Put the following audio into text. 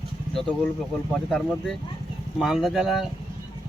যতগুলো প্রকল্প আছে তার মধ্যে মালদা জেলা।